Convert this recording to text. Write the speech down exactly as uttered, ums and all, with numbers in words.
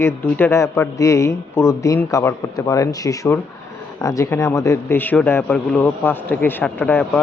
দুইটা ডায়াপার দিয়েই পুরো দিন কাভার করতে পারেন শিশুর, যেখানে আমাদের দেশীয় ডায়াপারগুলো পাঁচ থেকে সাতটা ডায়াপার।